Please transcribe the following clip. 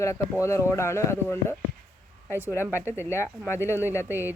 കളൊക്കെ പോകുന്ന റോഡാണ്. അതുകൊണ്ട് അഴിച്ചു വിടാൻ പറ്റത്തില്ല. മതിലൊന്നും ഇല്ലാത്ത.